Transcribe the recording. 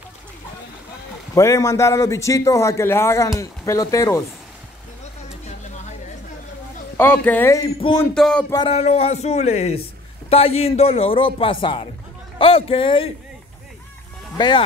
Pueden mandar a los bichitos a que les hagan peloteros. Ok, punto para los azules. Tallindo logró pasar. Ok. Vea.